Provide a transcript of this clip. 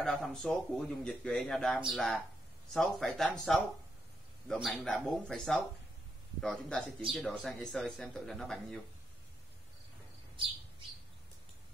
Đo thông số của dung dịch GE nha đam là 6,86, độ mặn là 4,6. Rồi chúng ta sẽ chuyển chế độ sang EC xem thử là nó bằng nhiêu.